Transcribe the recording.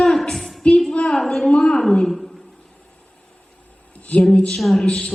Так співали мами. Яничари.